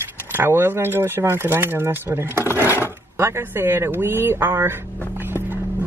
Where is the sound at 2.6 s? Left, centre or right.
Left.